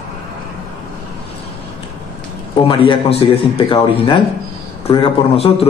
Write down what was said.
Oh María concebida sin pecado original, ruega por nosotros.